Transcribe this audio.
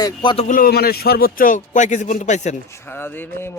কতগুলো মানে সর্বোচ্চ কয় কেজি পর্যন্ত পাইছেন? সারাদিনে।